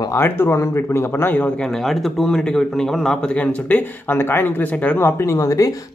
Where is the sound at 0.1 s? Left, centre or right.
Left.